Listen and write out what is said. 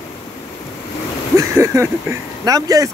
नाम क्या है?